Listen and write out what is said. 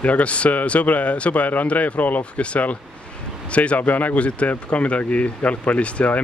Ja kas sõber Andrei Frolov, kes seal seisab ja nägusid teeb, ka midagi jalgpallist ja